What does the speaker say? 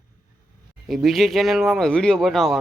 એ બીજી ચેનલમાં આપણે વીડિયો બનાવવાનો.